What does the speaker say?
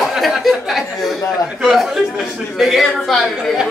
Nigga, everybody, nigga.